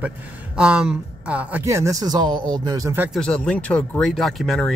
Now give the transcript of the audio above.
But again, this is all old news. In fact, there's a link to a great documentary.